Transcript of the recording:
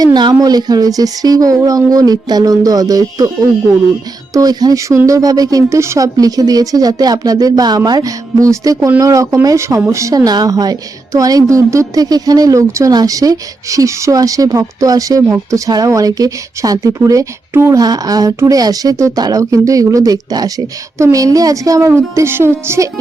নামও লেখা রয়েছে শ্রী গৌরাঙ্গ নিত্যানন্দ অদ্বৈত ও গরুড়। তো এখানে সুন্দরভাবে কিন্তু সব লিখে দিয়েছে যাতে আপনাদের বা আমার বুঝতে কোনো রকমের সমস্যা না হয়। তো অনেক দূর দূর থেকে এখানে লোকজন আসে, শিষ্য আসে, ভক্ত আসে, ভক্ত ছাড়াও অনেকে শান্তিপুরে ট্যুরে আসে, তো তারাও কিন্তু এগুলো দেখতে আসে। তো মেনলি আজকে আমার উদ্দেশ্য হচ্ছে।